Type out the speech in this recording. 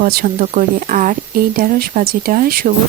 পছন্দ করি। আর এই ঢেঁড়স ভাজিটা সবুজ।